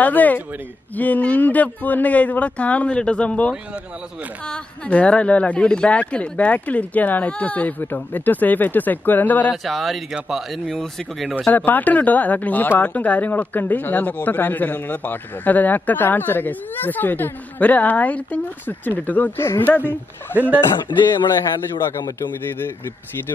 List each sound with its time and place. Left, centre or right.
0.0 s speech: left
9.5 s speech: centre
11.5 s speech: left
19.9 s speech: right